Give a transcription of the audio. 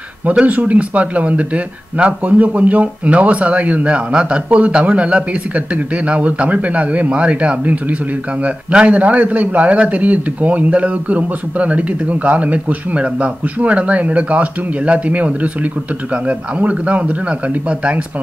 முதல் ஷூட்டிங் ஸ்பாட்டில் வந்துட்டு நான் கொஞ்சம் கொஞ்சம் நர்வஸாக தான் இருந்தேன். ஆனால் தற்போது தமிழ் நல்லா பேசி கற்றுக்கிட்டு நான் ஒரு தமிழ் பெண்ணாகவே மாறிட்டேன் அப்படின்னு சொல்லியிருக்காங்க. நான் இந்த நாடகத்தில் இவ்வளோ அழகாக தெரியறதுக்கும் இந்த அளவுக்கு ரொம்ப சூப்பராக நடிக்கிறதுக்கும் காரணமே குஷ்பு மேடம் தான். குஷ்பு மேடம் தான் என்னோட காஸ்டியூம் எல்லாத்தையுமே வந்துட்டு சொல்லி கொடுத்துட்ருக்காங்க. அவங்களுக்கு தான் வந்துட்டு நான் கண்டிப்பாக thanks பண்ணணும்.